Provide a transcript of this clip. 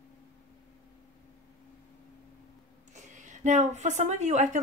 Now, for some of you, I feel